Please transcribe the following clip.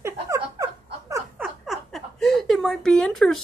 It might be interesting.